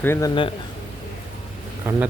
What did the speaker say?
ഇത്രയും തന്നെ കണ്ണ്.